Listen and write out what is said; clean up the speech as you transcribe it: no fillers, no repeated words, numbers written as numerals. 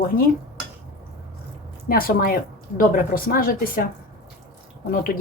Вогні. М'ясо має добре просмажитися, воно тоді.